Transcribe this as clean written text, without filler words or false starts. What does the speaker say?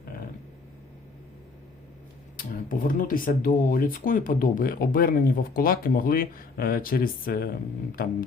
Повернутися до людської подоби обернені вовкулаки могли через там.